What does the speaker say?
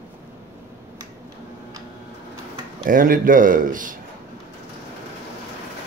And it does.